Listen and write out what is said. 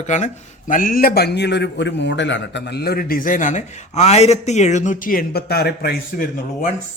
ആണ്. നല്ല ഭംഗിയുള്ളൊരു മോഡലാണ് കേട്ടോ. നല്ലൊരു ഡിസൈനാണ്. 1786 പ്രൈസ് വരുന്നുള്ളൂ.